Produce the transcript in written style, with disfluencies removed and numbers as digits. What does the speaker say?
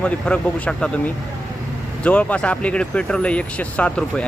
मध्ये फरक बघू शकता तुम्ही. जवळपास आपल्याकडे पेट्रोल आहे 107 रुपये.